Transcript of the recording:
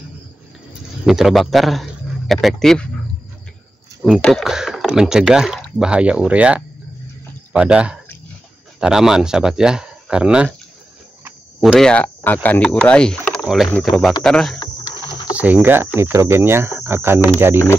Nitrobacter efektif untuk mencegah bahaya urea pada tanaman sahabat ya, karena urea akan diurai oleh Nitrobacter sehingga nitrogennya akan menjadi